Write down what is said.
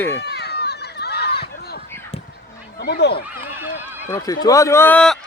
한 번 더. 코너킥 좋아 좋아.